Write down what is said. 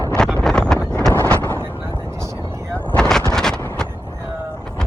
आपल्या त्यांना त्यांची शेती.